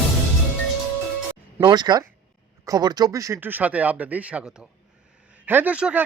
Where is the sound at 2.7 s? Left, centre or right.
Right.